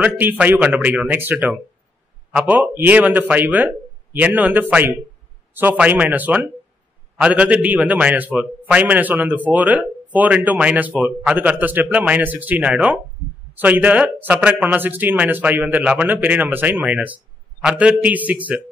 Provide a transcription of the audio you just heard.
T5 கண்டுபிடிக்கணும் next term. அப்போ ஏ வந்து 5, என் வந்து 5, ஸோ 5 மைனஸ் 1. அதுக்கடுத்து டி வந்து -4, 5 மைனஸ் 1 வந்து 4, 4 இன்டூ -4, அதுக்கு அடுத்த ஸ்டெப்ல -16 ஆயிடும். ஸோ இதை சப்ராக்ட் பண்ணா 16 மைனஸ் 5 வந்து 11, பெரிய number sign minus. அடுத்து T6.